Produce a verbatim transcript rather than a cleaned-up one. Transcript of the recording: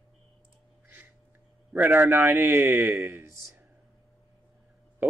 Red R nine is